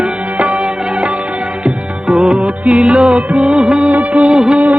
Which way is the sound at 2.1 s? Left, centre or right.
Right.